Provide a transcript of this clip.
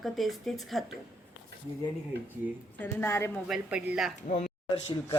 तेच तेच खातो. बिर्याणी खायची आहे. तर ना रे, मोबाईल पडला. शिल्का.